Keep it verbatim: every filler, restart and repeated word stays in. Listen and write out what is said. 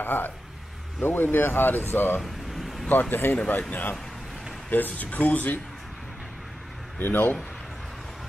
Hot. Nowhere near hot as uh, Cartagena right now. There's a jacuzzi, you know.